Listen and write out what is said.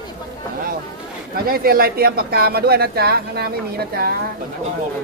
ใครจะให้เซ็นอะไรเตรียมปากกามาด้วยนะจ๊ะ ข้างหน้าไม่มีนะจ๊ะ